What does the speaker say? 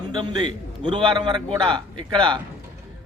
19 గురువారం వరకు కూడా ఇక్కడ.